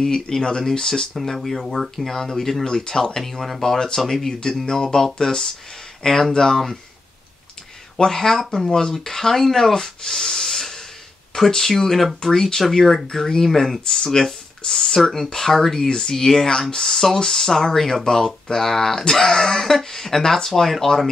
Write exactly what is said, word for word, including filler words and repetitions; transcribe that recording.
You know, the new system that we are working on, that we didn't really tell anyone about it, so maybe you didn't know about this. And, um, what happened was we kind of put you in a breach of your agreements with certain parties. Yeah, I'm so sorry about that. And that's why an automation